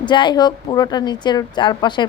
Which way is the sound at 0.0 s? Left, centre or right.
Centre.